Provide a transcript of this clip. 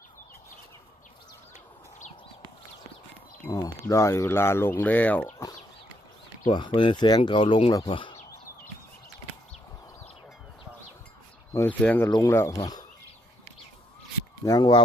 อ๋อ ได้เวลาลงแล้ว พ่อ พ่อใหญ่แสงก็เอาลงแล้วพ่อ พ่อใหญ่แสงก็ลงแล้วพ่อ ยังว่า